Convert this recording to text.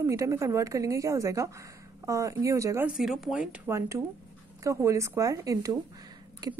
Metre में convert कर लेंगे, क्या हो जाएगा, ये हो जाएगा 0.12 का whole square into कितना।